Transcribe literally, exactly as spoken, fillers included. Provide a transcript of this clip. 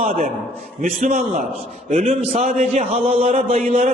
Madem Müslümanlar, ölüm sadece halalara, dayılara